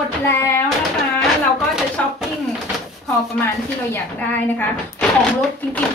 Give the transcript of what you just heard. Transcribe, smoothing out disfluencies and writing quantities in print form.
ดแล้วนะคะ เราก็จะช้อปปิ้งพอประมาณที่เราอยากได้นะคะ ของลดจริงๆ